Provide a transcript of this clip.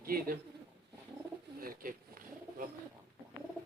Giydim. Erkek. Bak.